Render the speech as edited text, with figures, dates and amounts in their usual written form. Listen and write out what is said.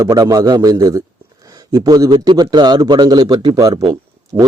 படமாக அமைந்தது. இப்போது வெற்றி பெற்ற 6 படங்களை பற்றி பார்ப்போம்.